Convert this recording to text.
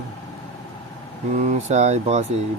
Yung sa iba kasi.